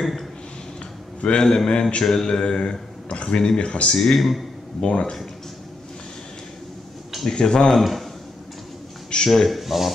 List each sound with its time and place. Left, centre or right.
1.2 s a man's voice: centre
3.9 s speech: centre
4.7 s a man's voice: left
7.2 s speech: centre
7.7 s speech: centre
9.3 s speech: centre